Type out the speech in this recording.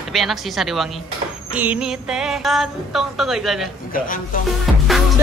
Tapi enak sih Sariwangi. Ini teh kantong, tau gak iklannya? Kantong.